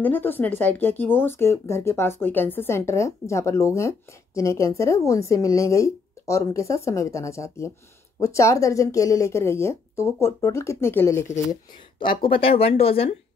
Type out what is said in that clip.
है, तो उसने डिसाइड किया कि वो उसके घर के पास कोई कैंसर सेंटर है जहाँ पर लोग हैं जिन्हें कैंसर है, वो उनसे मिलने गई और उनके साथ समय बिताना चाहती है। वो 4 दर्जन केले लेकर गई है, तो वो टोटल कितने केले लेकर गई है? तो आपको पता है 1 डोजन।